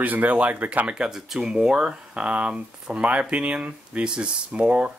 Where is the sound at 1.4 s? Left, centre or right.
Centre.